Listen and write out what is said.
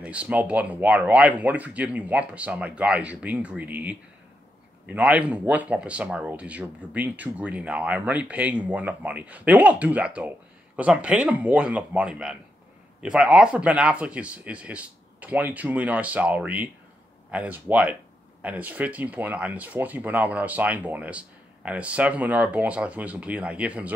They smell blood in the water. Oh, Ivan, what if you give me 1%? I'm like, guys, you're being greedy. You're not even worth 1% of my royalties. You're being too greedy now. I'm already paying you more than enough money. They won't do that, though, because I'm paying them more than enough money, man. If I offer Ben Affleck his $22 million salary and his what? And his 15.9 and his $14.9 million signing bonus and his $7 million bonus after film is complete, and I give him